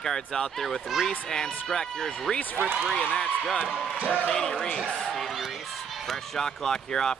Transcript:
Guards out there with Reese and Skreck. Here's Reese for three, and that's good for Katie Reese. Katie Reese, fresh shot clock here off.